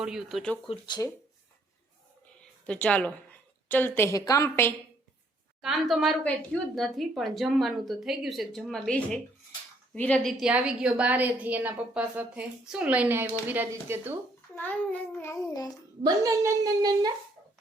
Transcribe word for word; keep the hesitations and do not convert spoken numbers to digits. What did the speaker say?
તો ચોખ્ખું જ છે. તો ચાલો, ચલતે હે કામ પે. કામ તો મારું કંઈ થયું જ નથી, પણ જમવાનું તો થઈ ગયું છે. જમવા બેસી. વીરાદિત્ય આવી ગયો બારેથી એના પપ્પા સાથે. શું લઈને આવ્યો વીરાદિત્ય તું? બંને.